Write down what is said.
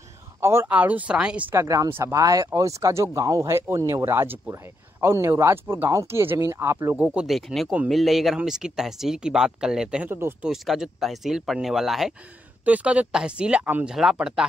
और आड़ूसराय इसका ग्राम सभा है और इसका जो गांव है वो नेवराजपुर है। और नेवराजपुर गांव की ये ज़मीन आप लोगों को देखने को मिल रही है। अगर हम इसकी तहसील की बात कर लेते हैं तो दोस्तों इसका जो तहसील पड़ने वाला है तो इसका जो तहसील अमझला पड़ता।